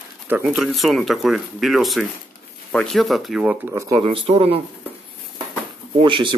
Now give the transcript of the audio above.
Так, ну традиционный такой белесый пакет, его откладываем в сторону. Очень